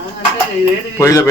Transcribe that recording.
అంటే వేడి. పొయ్యిలో.